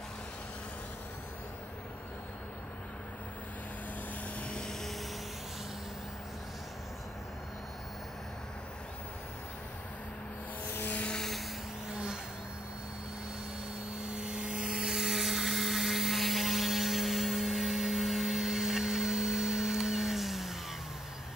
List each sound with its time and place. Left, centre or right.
4.4 s vehicle: centre
11.1 s vehicle: centre
11.9 s vehicle: centre
14.1 s helicopter: centre